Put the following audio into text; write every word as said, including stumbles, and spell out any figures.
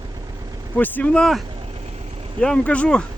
Посівна, я вам кажу,